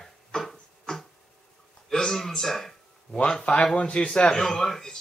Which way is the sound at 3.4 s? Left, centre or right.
Left.